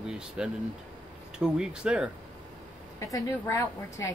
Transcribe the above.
Be spending 2 weeks there. It's a new route we're taking.